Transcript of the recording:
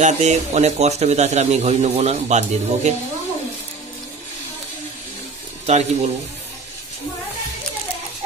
লাগাতে অনেক কষ্ট হবে, তাছাড়া আমি ঘড়ি নেবো না, বাদ দিয়ে দেবো। ওকে, তো আর কি বলবো।